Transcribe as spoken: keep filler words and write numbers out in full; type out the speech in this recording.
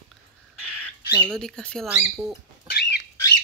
Lalu dikasih lampu.